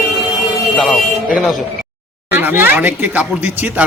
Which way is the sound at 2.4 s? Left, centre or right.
Right.